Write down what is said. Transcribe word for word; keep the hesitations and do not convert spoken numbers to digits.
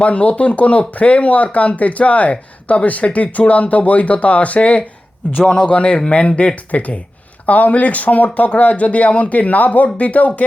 বা নতুন কোনো ফ্রেমওয়ার্ক আনতে চায়, তবে সেটির চূড়ান্ত বৈধতা আসে জনগণের ম্যান্ডেট থেকে। আওয়ামী লীগ সমর্থকরা যদি এমনকি না ভোট দিতেও।